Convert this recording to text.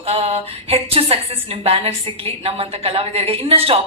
ಹೆಚ್ಚು ಸಕ್ಸಸ್ ನಿಮ್ ಬ್ಯಾನರ್ ಸಿಗ್ಲಿ, ನಮ್ಮಂತ ಕಲಾವಿದರಿಗೆ ಇನ್ನಷ್ಟು.